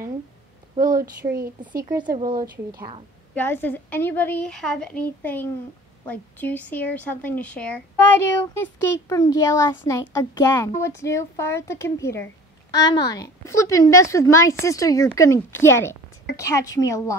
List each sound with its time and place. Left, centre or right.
0.7 s speech: right
2.0 s speech: right
3.3 s a child's voice: centre